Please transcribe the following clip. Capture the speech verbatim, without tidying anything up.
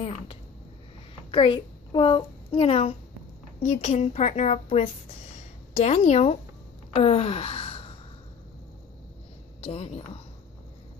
Great. Well, you know, you can partner up with Daniel. Ugh. Daniel.